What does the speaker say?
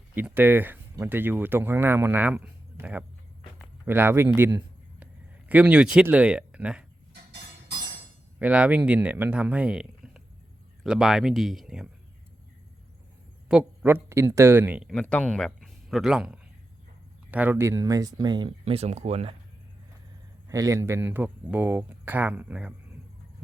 อินเตอร์มันจะอยู่ตรงข้างหน้าหม้อน้ำนะครับ เวลาวิ่งดิน คือมันอยู่ชิดเลยอะนะ เวลาวิ่งดินเนี่ยมันทำให้ระบายไม่ดีนะครับ พวกรถอินเตอร์นี่มันต้องแบบรถล่อง ถ้ารถดินไม่สมควรนะ ให้เล่นเป็นพวกโบข้ามนะครับ